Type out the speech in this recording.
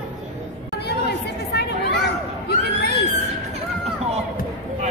On the other one, sit beside him. You can race.